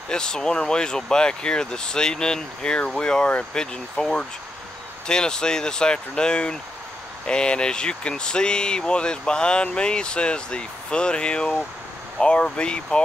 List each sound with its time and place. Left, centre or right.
0.1 s speech: centre